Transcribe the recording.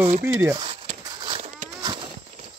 بیریا.